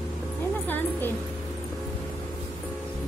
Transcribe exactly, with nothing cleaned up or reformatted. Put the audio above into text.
Ay, nasa ante.